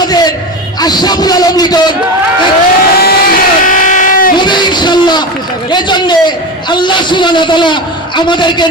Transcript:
আমাদের আশরাফুল আলম লিটন হবে ইনশাআল্লাহ। এজন্য আল্লাহ সুবহানাহু ওয়া তাআলা আমাদেরকে।